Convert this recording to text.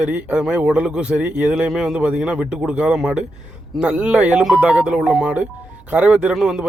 சரி, அது மாதிரி உடலுக்கும் சரி, எதுலேயுமே வந்து பார்த்திங்கன்னா விட்டு கொடுக்காத மாடு. நல்ல எலும்பு தாக்கத்தில் உள்ள மாடு. கறவை திறன் வந்து.